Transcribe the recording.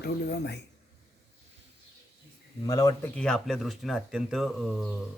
पाठवलेला नाही. मला वाटतं की हे आपल्या दृष्टीनं अत्यंत